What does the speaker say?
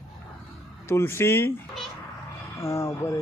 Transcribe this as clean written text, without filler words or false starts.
તુલસી. હા, ઉપર.